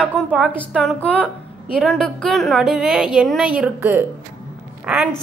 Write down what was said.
இந்தியாவுக்கும் பாகிஸ்தானுக்கும் இரண்டுக்கும் நடுவே என்ன இருக்கு?